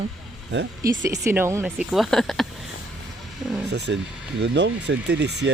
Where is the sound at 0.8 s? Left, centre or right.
Centre.